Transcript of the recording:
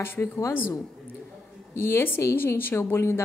Ficou azul. E esse aí, gente, é o bolinho da